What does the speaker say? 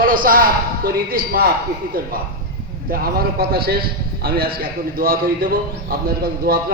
বড় সাপ করি দিস মাপ, ইতি তোর বাপ। তা আমারও কথা শেষ, আমি আজকে এখনই দোয়া করে দেবো আপনার কাছে দোয়া।